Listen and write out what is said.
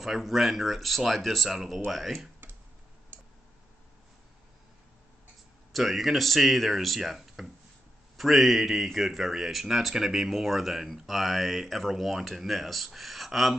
If I render it, slide this out of the way. So you're going to see there's, yeah, a pretty good variation. That's going to be more than I ever want in this.